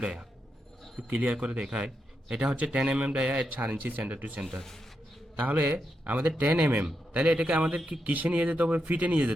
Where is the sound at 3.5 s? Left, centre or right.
Right.